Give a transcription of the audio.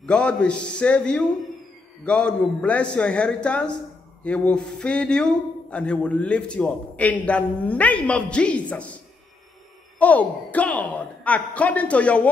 God will save you. God will bless your inheritance. He will feed you and He will lift you up. In the name of Jesus. Oh God, according to your word.